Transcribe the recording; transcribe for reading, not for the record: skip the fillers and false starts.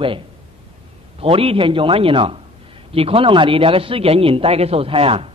忒利天乡个人哦，佢看到𠊎哋这个世间人待个所在啊。